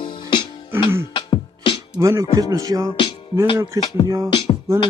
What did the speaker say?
Winter Christmas, y'all. Winter Christmas, y'all. Winter.